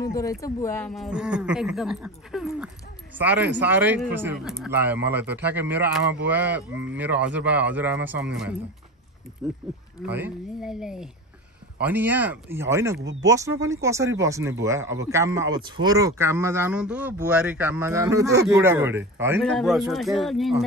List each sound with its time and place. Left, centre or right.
0.0 s speech: centre
12.9 s speech: right
13.2 s speech: centre